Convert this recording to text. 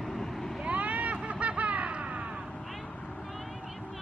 Yeah! I'm trying. It's